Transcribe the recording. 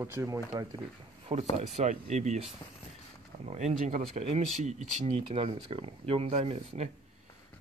ご注文いただいているフォルツァ SI ABS、エンジン形が MC12 ってなるんですけども、4代目ですね。